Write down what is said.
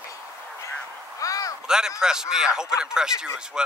Well, that impressed me. I hope it impressed you as well.